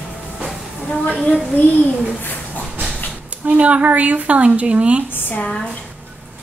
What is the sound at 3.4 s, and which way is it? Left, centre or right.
A woman's voice, right.